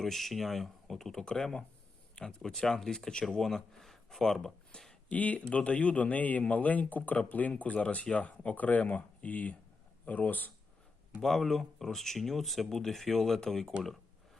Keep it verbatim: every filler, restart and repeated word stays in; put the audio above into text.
Розчиняю отут окремо. Оця англійська червона фарба. І додаю до неї маленьку краплинку. Зараз я окремо її розбавлю, розчиню, це буде фіолетовий кольор.